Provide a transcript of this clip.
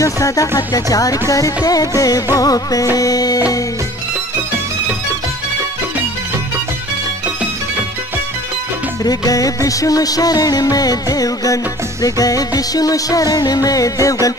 जो सदा अत्याचार करते देवों पे। रे गए विष्णु शरण में देवगन, रे गए विष्णु शरण में देवगन।